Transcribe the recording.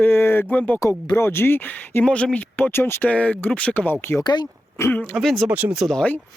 Głęboko brodzi i może mi pociąć te grubsze kawałki, ok? A więc zobaczymy, co dalej.